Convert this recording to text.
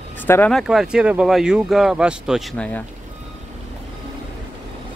Сторона квартиры была юго-восточная.